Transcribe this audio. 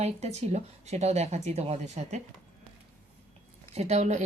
মাইকটা ছিল সেটাও দেখাচ্ছি তোমাদের সাথে। সেটা হলো।